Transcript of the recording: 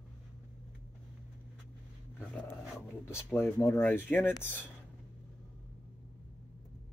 Got a little display of motorized units.